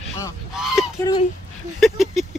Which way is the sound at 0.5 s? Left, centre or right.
Centre.